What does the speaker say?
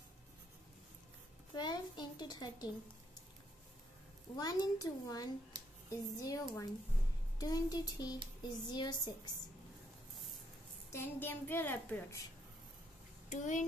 12 into 13. 1 into 1 is 0, 1. 2 into 3 is 0, 6. Then the umbrella approach. 2